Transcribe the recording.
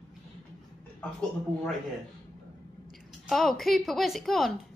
I've got the ball right here. Oh, Cooper, where's it gone?